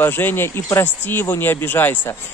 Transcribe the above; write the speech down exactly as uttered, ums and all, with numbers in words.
Уважение и прости его, не обижайся.